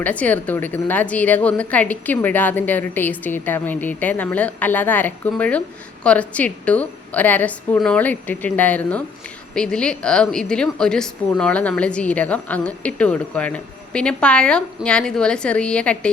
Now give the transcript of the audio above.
കൂടെ ചേർത്ത് കൊടുക്കുന്നുണ്ട്. ആ ജീരകം ഒന്ന് കടിക്കുമ്പോഴും അതിന്റെ ഒരു ടേസ്റ്റ് കിട്ടാൻ വേണ്ടിയിട്ട്. നമ്മൾ അല്ലാതെ അരക്കുമ്പോഴും കുറച്ചിട്ടു, ഒരര സ്പൂണോളം ഇട്ടിട്ടുണ്ടായിരുന്നു. അപ്പോൾ ഇതിലും ഒരു സ്പൂണോളം നമ്മൾ ജീരകം അങ്ങ് ഇട്ട് കൊടുക്കുകയാണ്. പിന്നെ പഴം ഞാനിതുപോലെ ചെറിയ കട്ട്